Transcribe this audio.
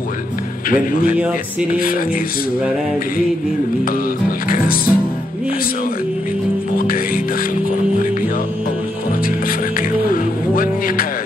When New York City winter and bleeding me. الكاس سواء من موقعه داخل الكرة المغربية أو الكرة الأفريقية والنقاش.